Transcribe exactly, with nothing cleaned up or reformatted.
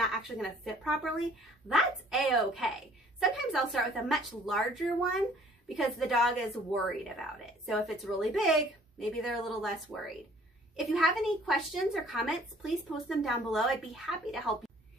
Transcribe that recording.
Not actually gonna fit properly. That's a-okay. Sometimes I'll start with a much larger one because the dog is worried about it. So if it's really big, maybe they're a little less worried. If you have any questions or comments, please post them down below. I'd be happy to help you.